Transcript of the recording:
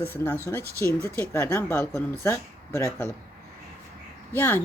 Sonra çiçeğimizi tekrardan balkonumuza bırakalım. Yani.